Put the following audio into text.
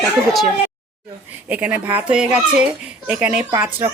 এখানে ভাত হয়ে গেছে, এখানে 5 রকম।